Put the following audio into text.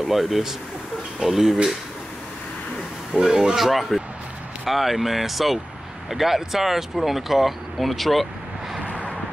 Like this, or leave it, or drop it. All right, man, so I got the tires put on the car, on the truck.